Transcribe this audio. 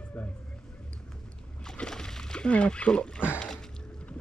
Eccolo.